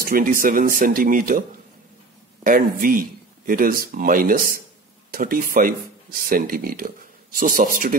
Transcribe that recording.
27 centimeter and V, it is minus 35 centimeter. So substituting